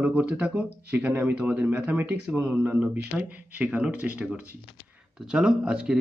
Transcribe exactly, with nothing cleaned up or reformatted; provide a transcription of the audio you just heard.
করতে থাকো, সেখানে আমি তোমাদের ম্যাথামেটিক্স এবং অন্যান্য বিষয় শেখানোর চেষ্টা করছি। তো চলো আজকের।